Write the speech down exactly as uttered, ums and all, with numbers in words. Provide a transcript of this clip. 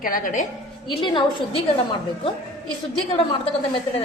ಕೆಳಗಡೆ ಇಲ್ಲಿ ನಾವು ಶುದ್ಧೀಕರಣ ಮಾಡಬೇಕು. ಈ ಶುದ್ಧೀಕರಣ ಮಾಡ್ತಕ್ಕಂಥ ಮೆಥಡ್.